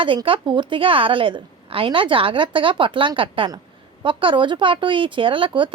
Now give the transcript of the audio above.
అది ఇంకా పూర్తిగా ఆరలేదు. అయినా జాగ్రత్తగా పొట్లం కట్టాను. ఒక్కరోజు పాటు ఈ చీరలకు.